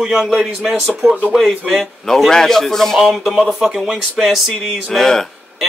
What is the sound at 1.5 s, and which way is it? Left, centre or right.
Speech, right.